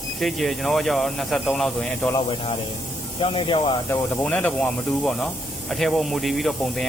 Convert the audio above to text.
စိတ်ကျကျွန်တော်ကကြောက်23လောက်ဆိုရင်အတော်လောက်ပဲထားတယ်။တယောက်နဲ့တယောက်ကတပုံနဲ့တပုံကမတူဘူးပေါ့နော်။အထည်ပုံမူတည်ပြီးတော့ပုံတင်။